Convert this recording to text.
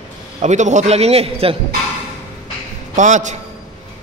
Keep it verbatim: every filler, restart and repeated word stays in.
अभी तो बहुत लगेंगे। चल पाँच।